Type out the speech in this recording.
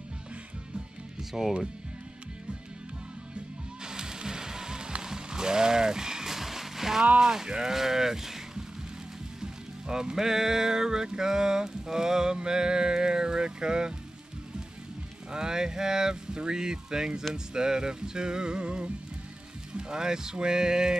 Just hold it. Yes. Yes. Yes. America, America. I have three things instead of two. I swing.